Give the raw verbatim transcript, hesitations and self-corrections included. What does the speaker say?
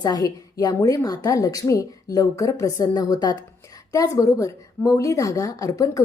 आहे. यामुळे माता लक्ष्मी लवकर प्रसन्न होतात. त्याचबरोबर मौली धागा अर्पण करू.